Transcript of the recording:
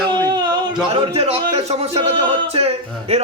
আর ওর যে রক্তের সমস্যাটা যে হচ্ছে, এই।